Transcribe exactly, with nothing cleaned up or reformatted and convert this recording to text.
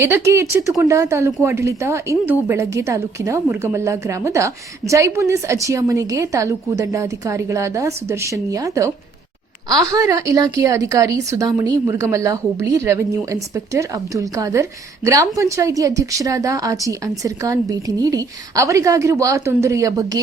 ಇದಕ್ಕೆ ಎಚ್ಚೆತ್ತುಕೊಂಡ ತಾಲೂಕು ಆಡಳಿತ ಇಂದು ಬೆಳಗ್ಗೆ ತಾಲೂಕಿನ ಮುರುಗಮಲ್ಲ ಗ್ರಾಮದ ಜೈಬುನ್ನಿಸ್ ಅಜ್ಜಿಯ ಮನೆಗೆ ತಾಲೂಕು ದಂಡಾಧಿಕಾರಿಗಳಾದ ಸುದರ್ಶನ್ ಯಾದವ್, ಆಹಾರ ಇಲಾಖೆಯ ಅಧಿಕಾರಿ ಸುಧಾಮಣಿ, ಮುರುಗಮಲ್ಲ ಹೋಬಳಿ ರೆವೆನ್ಯೂ ಇನ್ಸ್ಪೆಕ್ಟರ್ ಅಬ್ದುಲ್ ಖಾದರ್, ಗ್ರಾಮ ಪಂಚಾಯಿತಿ ಅಧ್ಯಕ್ಷರಾದ ಆಚಿ ಅನ್ಸರ್ ಖಾನ್ ಭೇಟಿ ನೀಡಿ ಅವರಿಗಾಗಿರುವ ತೊಂದರೆಯ ಬಗ್ಗೆ.